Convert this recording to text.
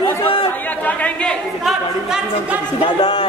क्या कहेंगे?